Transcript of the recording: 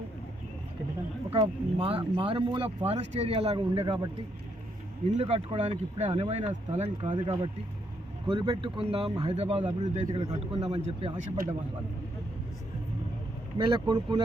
ఒక మారుమూల forest area లాగా ఉండే కాబట్టి ఇండ్లు కట్టుకోవడానికి ఇప్పుడే అనువైన స్థలం కాదు కాబట్టి కొనిపెట్టుకుందాం, హైదరాబాద్ అభివృద్ధి అయితే ఇక్కడ కట్టుకుందామని చెప్పి ఆశపడ్డ వాళ్ళు. మెల్ల కొనుక్కున్న.